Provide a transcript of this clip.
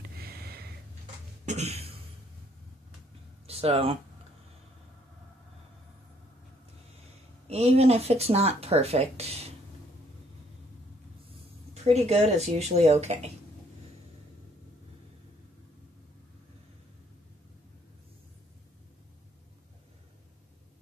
So, even if it's not perfect, pretty good is usually okay.